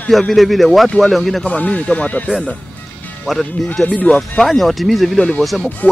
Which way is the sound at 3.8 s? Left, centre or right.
Left.